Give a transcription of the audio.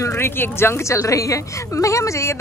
Jewellery की एक जंग चल रही है। भैया मुझे ये।